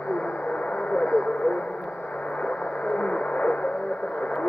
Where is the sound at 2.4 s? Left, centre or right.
Left.